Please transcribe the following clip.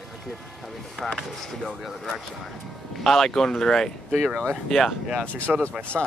I keep having to practice to go the other direction. I like going to the right. Do you really? Yeah. Yeah, see, so does my son.